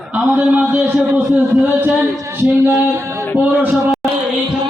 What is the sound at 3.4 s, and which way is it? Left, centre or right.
Speech, right.